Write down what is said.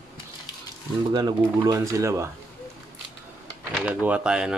Kumbaga naguguluhan sila ba? Kaya gagawa tayo ng